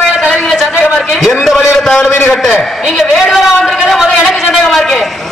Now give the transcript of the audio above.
தலைவிகளை சந்தேகமா இருக்கு. எந்த வழியில தலைவீடு கட்ட? நீங்க வேடுவரா வந்திருக்கிறத முதல்ல எனக்கு சந்தேகமா இருக்கு.